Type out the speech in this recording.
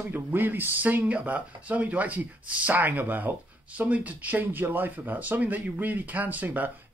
Something to really sing about, something to actually sang about, something to change your life about, something that you really can sing about.